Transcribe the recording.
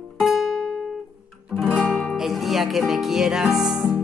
El día que me quieras.